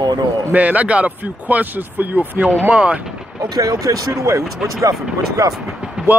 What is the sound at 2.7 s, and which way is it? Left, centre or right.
Speech, right.